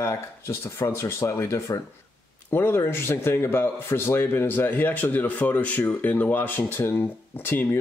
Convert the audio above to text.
Back, just the fronts are slightly different. One other interesting thing about Freisleben is that he actually did a photo shoot in the Washington team